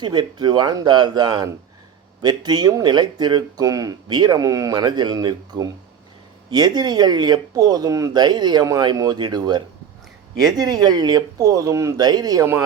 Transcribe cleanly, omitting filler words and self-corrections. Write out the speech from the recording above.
பெற்று வாழ்ந்தால்தான் வெற்றியும் நிலைத்திருக்கும், வீரமும் மனதில் நிற்கும். எதிரிகள் எப்போதும் தைரியமாய் மோதிடுவர். எதிரிகள் எப்போதும் தைரியமாய்.